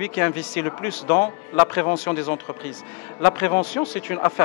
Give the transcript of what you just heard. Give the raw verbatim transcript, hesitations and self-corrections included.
Qui investit le plus dans la prévention des entreprises. La prévention, c'est une affaire.